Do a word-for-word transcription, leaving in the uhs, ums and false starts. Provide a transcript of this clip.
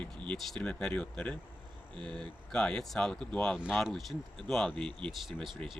Yetiştirme periyotları e, gayet sağlıklı, doğal, marul için doğal bir yetiştirme süreci.